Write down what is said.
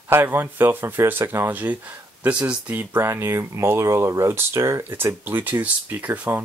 Hi everyone, Phil from Fearless Technology. This is the brand new Motorola Roadster. It's a Bluetooth speakerphone.